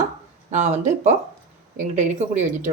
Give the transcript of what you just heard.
நான் வந்து இப்போ எங்கிட்ட இருக்கக்கூடிய வெஜிடபிள்.